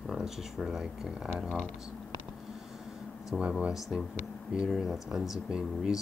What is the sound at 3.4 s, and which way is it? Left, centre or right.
Speech, right.